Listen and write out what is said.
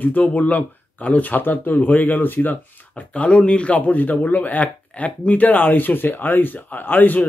জুতো বললাম, কালো ছাতার তো হয়ে গেল সিধা। আর কালো নীল কাপড় যেটা বললাম 1 মিটার 250।